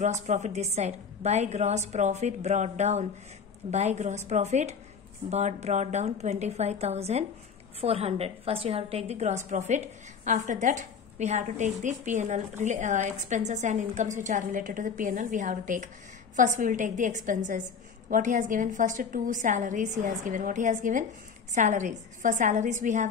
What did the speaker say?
Gross profit this side. By gross profit brought down. By gross profit brought down 25,400. First you have to take the gross profit. After that we have to take the P&L expenses and incomes which are related to the P&L we have to take. First we will take the expenses. What he has given? First two salaries he has given. What he has given? Salaries. For salaries we have